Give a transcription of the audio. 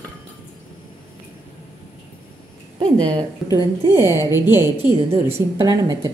இப்போ இந்த புட்டு வந்து ரெடி ஆயிடுச்சு. இது வந்து ஒரு சிம்பிளான மெத்தட்.